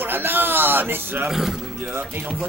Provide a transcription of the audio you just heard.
Oh là là, mais Jab, mon gars. Et il envoie.